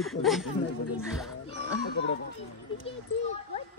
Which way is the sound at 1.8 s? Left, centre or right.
Left.